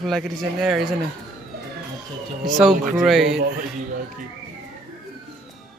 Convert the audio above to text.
Like it is in air, isn't it? It's so great.